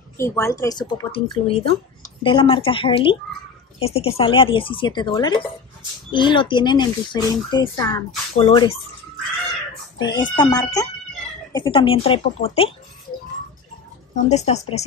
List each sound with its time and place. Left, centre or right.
0.2 s speech: centre
9.9 s speech: centre
14.3 s speech: left